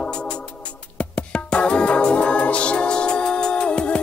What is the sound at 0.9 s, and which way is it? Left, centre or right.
Music, left.